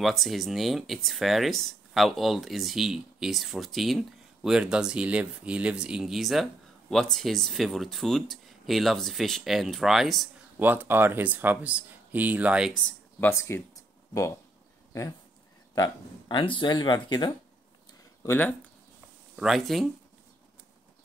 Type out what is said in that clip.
What's his name? It's Faris. How old is he? He's 14. Where does he live? He lives in Giza. What's his favorite food? He loves fish and rice. What are his hobbies? He likes basketball. طيب، عندي السؤال اللي بعد كده يقول لك writing.